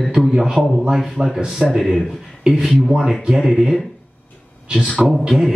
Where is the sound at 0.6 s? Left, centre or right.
Right.